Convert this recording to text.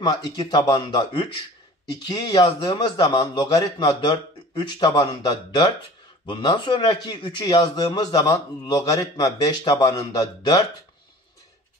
2 tabanında 3. 2'yi yazdığımız zaman logaritma 4, 3 tabanında 4. Bundan sonraki 3'ü yazdığımız zaman logaritma 5 tabanında 4.